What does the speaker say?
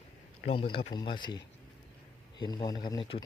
ลองเบิ่งครับผมว่าสิเห็นบ่นะครับในจุด